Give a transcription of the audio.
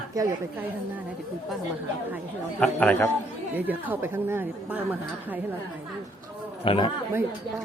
แก้วอย่าไปใกล้ข้างหน้านะเดี๋ยวคุณป้ามาหาภัยให้เราถ่าย อะไรครับ เดี๋ยวอย่าเข้าไปข้างหน้าเดี๋ยวป้ามาหาภัยให้เราถ่ายรูป อะไรนะ ไม่ป้า